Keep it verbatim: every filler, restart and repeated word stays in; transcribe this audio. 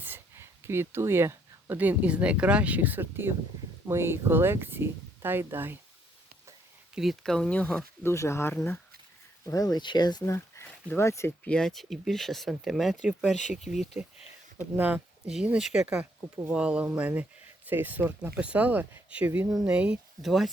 Квітує один із найкращих сортів моєї колекції Тай-Дай. Квітка у нього дуже гарна, величезна, двадцять п'ять і більше сантиметрів перші квіти. Одна жіночка, яка купувала у мене цей сорт, написала, що він у неї двадцять.